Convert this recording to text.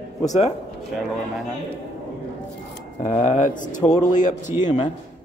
What's that? Should I lower my hand? It's totally up to you, man.